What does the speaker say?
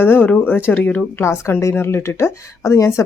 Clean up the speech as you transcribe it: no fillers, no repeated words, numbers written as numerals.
അത് ഒരു ചെറിയൊരു ഗ്ലാസ് കണ്ടെയ്നറിലിട്ടിട്ട് അത് ഞാൻ